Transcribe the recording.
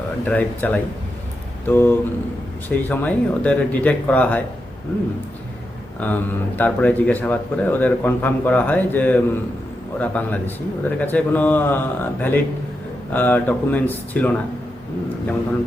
Drive চালাই। তো সেই সময় ওদের ডিটেক্ট করা হয়। তারপরে জিজ্ঞাসাবাদ করে ওদের কনফার্ম করা হয় যে ওরা বাংলাদেশি। ওদের কাছে কোনো ভ্যালিড ডকুমেন্টস ছিল না, যেমন ধরুন।